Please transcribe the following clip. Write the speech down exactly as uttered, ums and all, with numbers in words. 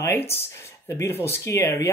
Heights, the beautiful ski area.